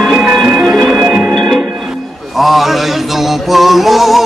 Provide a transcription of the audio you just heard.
Alăi după.